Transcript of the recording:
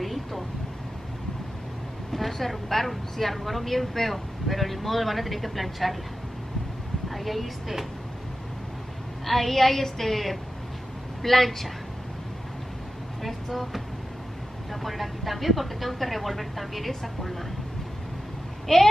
Ya se arrugaron bien feo, pero ni modo, van a tener que plancharla. Ahí hay plancha. Esto lo voy a poner aquí también porque tengo que revolver también esa con la...